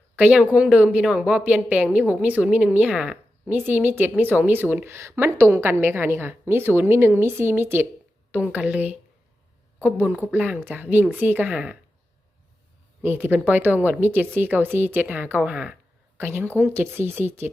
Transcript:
ก็ยังคงเดิมพี่น้องบ่เปลี่ยนแปลงมี6มี0มี1มี5มี4มี7มี2มี0มันตรงกันไหมคะนี่ค่ะ มี0มี1มี4มี7ตรงกันเลย ครบบนครบล่างจ้ะวิ่ง4กับ5นี่ที่เพิ่นปล่อยตัวงวดมี74 94 75 95ก็ยังคง7447